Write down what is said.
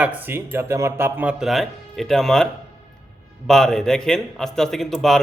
রাখছি যাতে আমার তাপমাত্রায় এটা আমার বাড়ে। দেখেন আস্তে আস্তে কিন্তু বাড়বে।